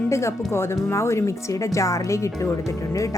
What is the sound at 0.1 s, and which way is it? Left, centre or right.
A woman's voice, left.